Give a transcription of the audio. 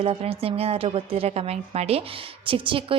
Friends, ನಿಮಗೇನಾದರೂ ಗೊತ್ತಿದ್ದರೆ comment ಮಾಡಿ. ಚಿಕ್ಕ ಚಿಕ್ಕ.